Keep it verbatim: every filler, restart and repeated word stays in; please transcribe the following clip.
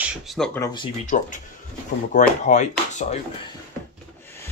It's not gonna obviously be dropped from a great height, so.